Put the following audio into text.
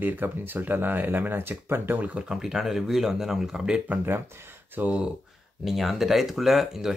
இருக்குது அப்படின்னு சொல்லிட்டு அதெல்லாம் எல்லாமே நான் செக் பண்ணிட்டு உங்களுக்கு ஒரு கம்ப்ளீட்டான ரிவ்யூவில் வந்து நான் உங்களுக்கு அப்டேட் பண்ணுறேன். ஸோ நீங்கள் அந்த டயத்துக்குள்ளே இந்த ஒரு